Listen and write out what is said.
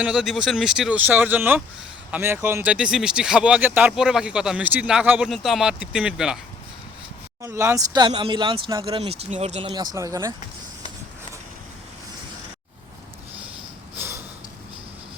স্বাধীনতা দিবসের মিষ্টির উৎসাহের জন্য আমি এখন যাইতেছি, মিষ্টি খাবো আগে, তারপরে বাকি কথা। মিষ্টি না খাওয়া পর্যন্ত আমার তৃপ্তি মিটবে না। লাঞ্চ টাইম, আমি লাঞ্চ না করে মিষ্টি নেওয়ার জন্য আমি আসলাম এখানে।